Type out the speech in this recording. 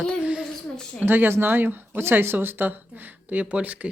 Ні, він дуже смачний. Да, я знаю. Оцей соус, та, то є польський.